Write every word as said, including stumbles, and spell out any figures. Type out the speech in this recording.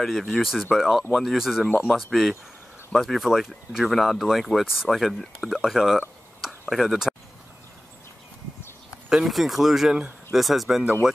Of uses, but one of the uses it must be must be for like juvenile delinquents, like a like a like a detention. In conclusion, this has been the